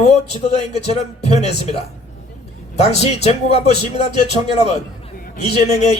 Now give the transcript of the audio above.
지도자인 것처럼 표현했습니다. 당시 전국안보시민단체 총연합은 이재명의